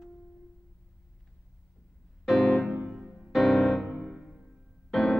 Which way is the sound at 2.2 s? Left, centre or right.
Centre.